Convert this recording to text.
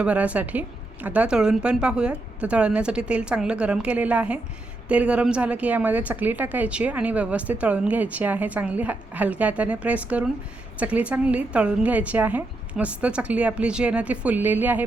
भरासाठी. आता तळून पण पाहूयात. तर तळण्यासाठी तेल चांगलं गरम केलेलं आहे. तेल गरम झालं की यामध्ये चकली टाकायची आणि व्यवस्थित तळून घ्यायची आहे. चांगली हलक्या हाताने प्रेस करून चकली चांगली तळून घ्यायची आहे. मस्त चकली आपली जी आहे ना ती फुललेली आहे.